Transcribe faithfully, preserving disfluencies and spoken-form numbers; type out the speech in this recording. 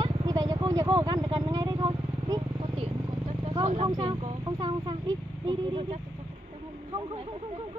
Đi về nhà cô, nhà cô ở gần gần ngay đây thôi. Đi. Có tiện cô, chắc, chắc Không không sao, không sao, không sao. Đi đi đi đi. Không không không không không.